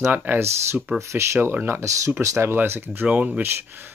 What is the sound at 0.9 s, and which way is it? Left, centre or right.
Speech, right.